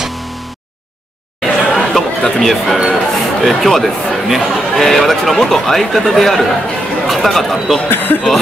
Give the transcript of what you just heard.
どうも、辰巳です。今日はですね、私の元相方である方々と。